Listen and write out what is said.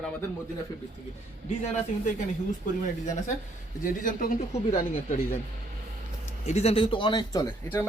আমাদের Medina fabrics থেকে। Design আছে কিন্তু এখানে হিউজ পরিমাণে ডিজাইন আছে। যে ডিজাইনটা কিন্তু খুবই রানিং একটা ডিজাইন, এই ডিজাইনটা কিন্তু অনেক চলে। এটার।